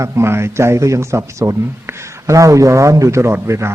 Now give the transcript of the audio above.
ากมายใจก็ยังสับสน เล่าย้อนอยู่ตลอดเวลา